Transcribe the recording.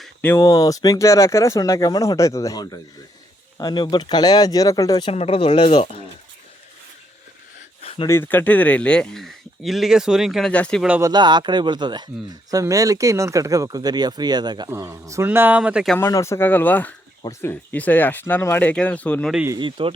ನೀವು ಸ್ಪ್ರಿಂಕ್ಲರ್ ಹಾಕಿದ್ರೆ ಸುಣ್ಣ ಕೆಮ್ಮಣ್ಣು ಹೊಟ್ಟೋಯ್ತದೆ. ಹೊಂಟೋಯ್ತದೆ. ನೀವು ಬಟ್ ಕಳೆ ಜೀರೋ ಕಲ್ಟಿವೇಶನ್ ಮಾಡಿರೋದು ಒಳ್ಳೇದು. ನೋಡಿ, ಇದು ಕಟ್ಟಿದ್ರಿ ಇಲ್ಲಿ, ಇಲ್ಲಿಗೆ ಸೂರ್ಯನ ಕಿರಣ ಜಾಸ್ತಿ ಬೀಳೋ ಬದಲು ಆ ಕಡೆ ಬೀಳ್ತದೆ. ಸೊ ಮೇಲಕ್ಕೆ ಇನ್ನೊಂದು ಕಟ್ಕೋಬೇಕು ಗರಿಯ ಫ್ರೀ ಆದಾಗ. ಸುಣ್ಣ ಮತ್ತೆ ಕೆಮ್ಮಣ್ಣು ಹೊಡ್ಸೋಕ್ಕಾಗಲ್ವಾ? ಕೊಡ್ತೀನಿ. ಈ ಸರಿ ಅಷ್ಟನಾರು ಮಾಡಿ, ಯಾಕೆಂದ್ರೆ ನೋಡಿ ಈ ತೋಟ.